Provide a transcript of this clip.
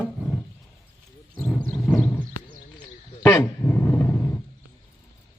10.